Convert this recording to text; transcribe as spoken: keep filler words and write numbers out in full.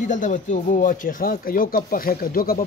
دلته به ته اوبه واچوې، ښه، که یو کپ پخې که دوه کپه.